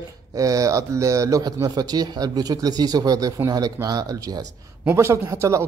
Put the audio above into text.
لوحة المفاتيح البلوتوث التي سوف يضيفونها لك مع الجهاز مباشرة. حتى لا.